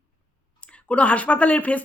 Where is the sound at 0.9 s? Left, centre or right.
Left.